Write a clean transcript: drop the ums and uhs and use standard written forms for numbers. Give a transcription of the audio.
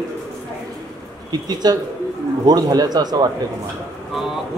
कितीचा घोळ झाल्याचं असं वाटतंय तुम्हाला?